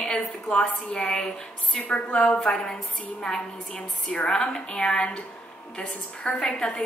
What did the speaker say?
Is the Glossier Superglow Vitamin C Magnesium Serum, and this is perfect that they